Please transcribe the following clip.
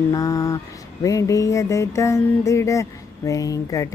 வேண்டியதை தந்திட.